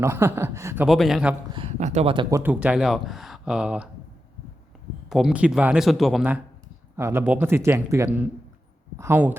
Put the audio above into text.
เนาะ ก็บ่เป็นหยังครับแต่ว่าถ้ากดถูกใจแล้ว ผมคิดว่าในส่วนตัวผมนะ ระบบมันสิแจ้งเตือน เฮา